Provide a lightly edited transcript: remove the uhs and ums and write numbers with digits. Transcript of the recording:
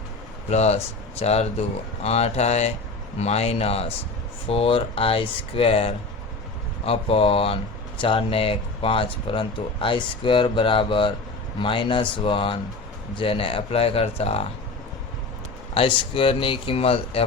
Plus ચાર દુ 8 i minus four i square upon ચાર ને એક પાંચ, પરંતુ i square બરાબર -1, જેને એપ્લાય કરતા આઈ સ્ક્વેરની કિંમત.